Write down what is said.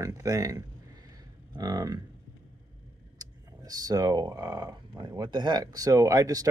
thing. What the heck? So I just